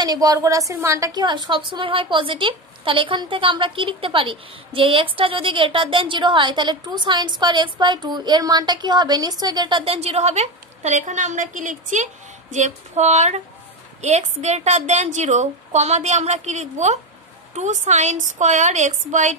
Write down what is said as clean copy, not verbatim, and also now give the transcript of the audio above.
জানি বর্গরাশির মানটা কি হয়? সবসময় হয় পজিটিভ। তাহলে এখান থেকে আমরা কি লিখতে পারি যে এক্সটা যদি greater than zero হয়, তাহলে two sine square x by two এর মানটা কি হবে? নিশ্চয়ই greater than zero হবে। তাহলে এখানে আমরা কি লিখছি যে for x greater than zero, comma দিয়ে আমরা কি লিখবো? Two sine square x by